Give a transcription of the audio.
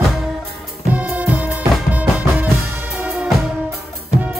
(no speech)